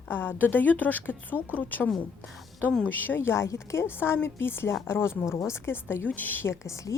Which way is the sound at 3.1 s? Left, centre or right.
Left.